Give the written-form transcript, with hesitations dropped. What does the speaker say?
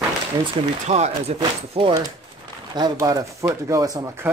And it's going to be taut as if it's the floor. I have about a foot to go, so I'm going to cut.